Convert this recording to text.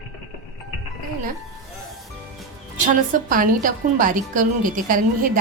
आहे ना, छान असं पाणी टाकून बारीक करून घेते, कारण मी हे.